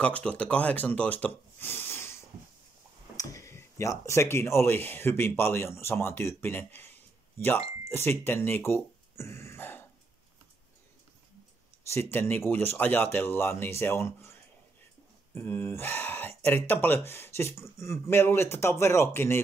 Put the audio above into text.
2018. Ja sekin oli hyvin paljon samantyyppinen. Ja sitten niinku, jos ajatellaan, niin se on erittäin paljon. Siis minä luulin, että tämä on verokki.